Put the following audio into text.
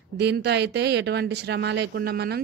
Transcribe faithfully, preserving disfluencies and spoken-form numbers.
దీంతో అయితే ఎటువంటి శ్రమ లేకుండా మనం.